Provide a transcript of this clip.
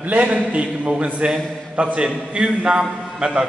Blijvend teken mogen zijn dat zij in uw naam met elkaar.